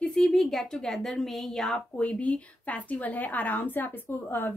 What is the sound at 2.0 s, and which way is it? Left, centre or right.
Speech, centre.